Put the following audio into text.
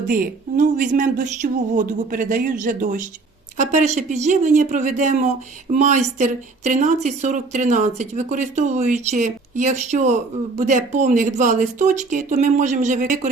Води. Ну, візьмемо дощову воду, бо передають вже дощ. А перше підживлення проведемо майстер 13-40-13, використовуючи, якщо буде повних два листочки, то ми можемо вже використати.